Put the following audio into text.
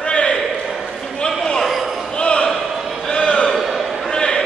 3, 2, one more. 1, 2, 3.